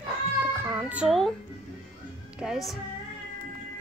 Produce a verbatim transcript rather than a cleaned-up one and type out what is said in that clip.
The console, guys.